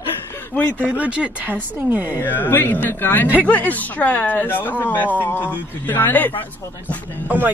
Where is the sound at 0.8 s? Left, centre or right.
Centre.